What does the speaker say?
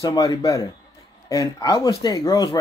Somebody better. And Iowa State girls right.